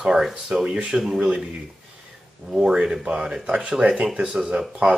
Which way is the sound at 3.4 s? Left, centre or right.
Right.